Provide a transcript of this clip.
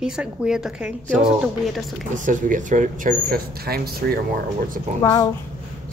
These look weird looking. They also look the weirdest looking. This says we get treasure chest times 3 or more awards a bonus. Wow.